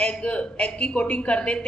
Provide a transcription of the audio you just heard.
Egg की coating कर देते।